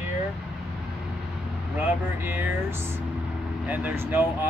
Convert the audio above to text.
Here, rubber ears, and there's no